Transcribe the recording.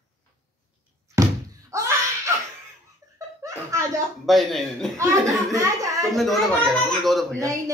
आ जाओ। भाई नहीं नहीं नहीं, तुमने दो दफा किया, तुमने दो दफा किया। नहीं।